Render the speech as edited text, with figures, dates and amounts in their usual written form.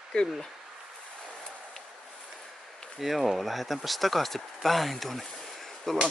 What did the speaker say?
Kyllä. Joo, lähdetäänpäs takaisin päin tuonne. Tuolla on.